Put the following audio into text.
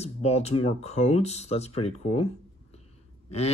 Baltimore Colts. That's pretty cool.